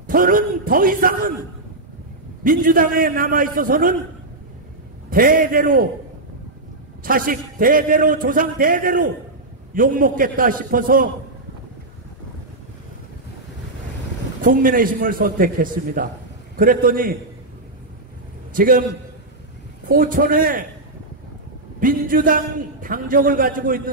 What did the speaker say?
더는 더 이상은 민주당에 남아있어서는 대대로 자식 대대로 조상 대대로 욕먹겠다 싶어서 국민의힘을 선택했습니다. 그랬더니 지금 포천에 민주당 당적을 가지고 있는